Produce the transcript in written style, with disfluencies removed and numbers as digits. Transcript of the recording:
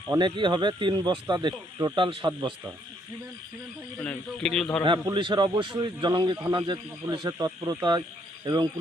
অনেকই হবে, 3 বস্তা, টোটাল 7 বস্তা। মানে এগুলো ধরা? হ্যাঁ, পুলিশের অবশ্যই জলঙ্গি থানা যে পুলিশের তৎপরতায় এবং।